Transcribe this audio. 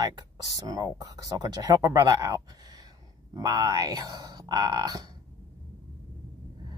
Like smoke. So could you help a brother out? My.